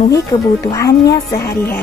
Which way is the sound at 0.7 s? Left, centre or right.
Centre.